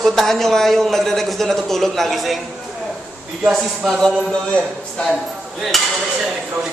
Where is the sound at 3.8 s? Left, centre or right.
Centre.